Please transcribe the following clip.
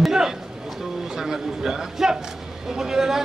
Itu sangat mudah. Siap.